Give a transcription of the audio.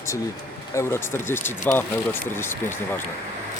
Czyli euro 42, euro 45, nieważne.